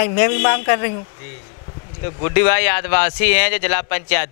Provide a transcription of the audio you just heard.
मैं भी मांग कर रही हूँ। जी। तो गुड्डी भाई आदिवासी हैं जो जिला पंचायत।